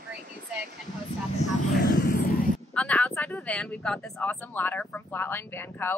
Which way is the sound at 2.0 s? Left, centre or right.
Left.